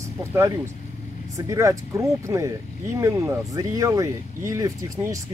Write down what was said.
Повторюсь, собирать крупные, именно зрелые или в технической